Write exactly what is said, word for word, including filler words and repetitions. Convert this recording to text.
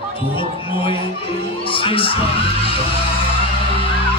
Buhok mo'y sa isang.